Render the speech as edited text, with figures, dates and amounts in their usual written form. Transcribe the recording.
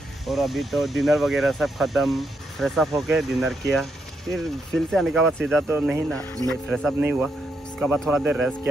और अभी तो डिनर वगैरह सब ख़त्म, फ्रेश अप होके डिनर किया। फिर फील्ड से आने के बाद सीधा तो नहीं ना, मैं फ्रेश अप नहीं हुआ, उसके बाद थोड़ा देर रेस्ट किया।